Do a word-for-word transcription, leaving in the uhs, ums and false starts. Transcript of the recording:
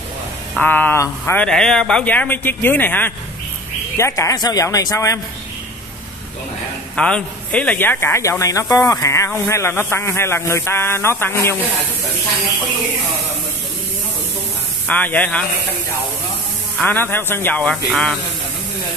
À, thôi để báo giá mấy chiếc dưới này ha. Giá cả sao dạo này sao em? Ờ, ý là giá cả dạo này nó có hạ không hay là nó tăng, hay là người ta nó tăng nhưng? À vậy hả? À nó theo xăng dầu hả? À.